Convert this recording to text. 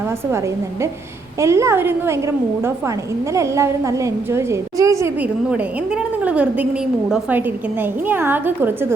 ഷാനവാസ് പറയുന്നുണ്ട്. എല്ലാവരും ഇന്ന് ഭയങ്കര മൂഡ് ഓഫ് ആണ്. ഇന്നലെ എല്ലാവരും നല്ല എൻജോയ് ചെയ്തിരുന്നൂടെ? എന്തിനാണ് നിങ്ങൾ വെറുതെ ഇങ്ങനെ ഈ മൂഡ് ഓഫ് ആയിട്ടിരിക്കുന്നത്? ഇനി ആകെ കുറച്ച്